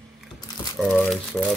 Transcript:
Alright, so I